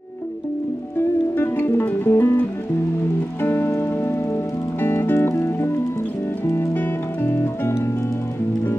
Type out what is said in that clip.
(no speech)